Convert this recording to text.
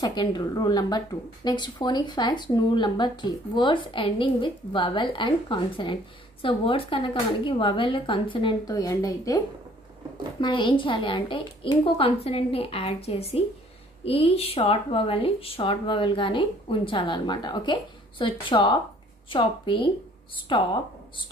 Second rule, rule number 2. Next phonics facts rule number 3, words ending with vowel and consonant. So words కనుక మనకి vowel కన్సనెంట్తో end అయితే మనం ఏం చేయాలి అంటే ఇంకో కన్సనెంట్ని యాడ్ చేసి ఈ short వవల్ని short వవల్గానే ఉంచాలన్నమాట. Okay, so chop, chopping, stop.